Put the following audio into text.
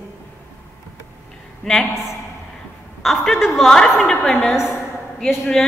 Next, after the War of Independence, dear students,